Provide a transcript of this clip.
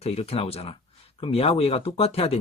이렇게 나오잖아. 그럼 얘하고 얘가 똑같아야.